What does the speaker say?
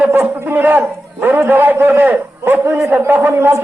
প্রস্তুতি নেবেন, গরু জবাই করবে, প্রস্তুতি নিচ্ছেন, তখন ইমাম।